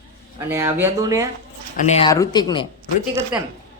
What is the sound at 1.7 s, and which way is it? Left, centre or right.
Speech, left.